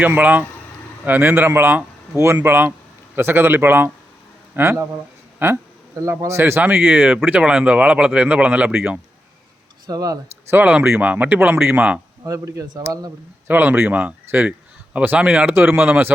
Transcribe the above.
பழம், நேந்திரம் பழம், பூவன் பழம், ரசக்கதளி பழம். ஆ? எல்லா பழம். ஆ? எல்லா பழம். சரி, சாமிக்கு பிடிச்ச பழம் இந்த வாழைப்பழத்தில் எந்த பழம் நல்லா பிடிக்கும்? செவ்வாழை. செவ்வாழை தான் பிடிக்குமா? மட்டி பழம் பிடிக்குமா? அதை பிடிக்காது, செவ்வாழை தான் பிடிக்கும். செவ்வாழை தான் பிடிக்குமா? சரி, அப்போ சாமி அடுத்து வரும்போது நம்ம.